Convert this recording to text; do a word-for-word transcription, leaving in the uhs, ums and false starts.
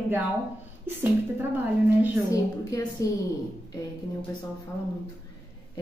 Legal e sempre ter trabalho, né, Jô? Sim, porque assim, é, que nem o pessoal fala muito.